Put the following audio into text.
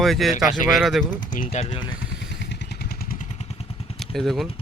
হয়েছে চাষি ভাইরা দেখুন। ইন্টারভিউ। এই দেখুন।